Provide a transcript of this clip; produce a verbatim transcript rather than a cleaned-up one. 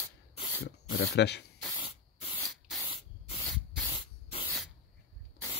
Refresh.